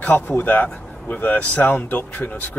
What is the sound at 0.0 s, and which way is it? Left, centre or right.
Speech, left.